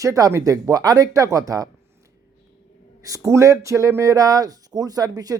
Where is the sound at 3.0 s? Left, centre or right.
Centre.